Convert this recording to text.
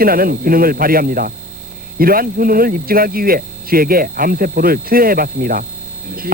촉진하는 기능을 발휘합니다. 이러한 효능을 입증하기 위해 쥐에게 암세포를 투여해봤습니다.